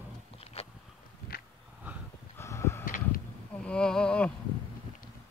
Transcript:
もう。